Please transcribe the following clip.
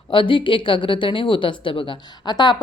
अधिक एकाग्रतेने होत असतं बघा. आता आपण.